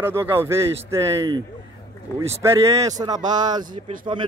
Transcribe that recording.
O Galvez tem experiência na base, principalmente.